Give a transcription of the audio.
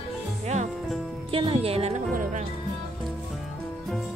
Hiểu không? Chứ nó vậy là nó không có được đâu.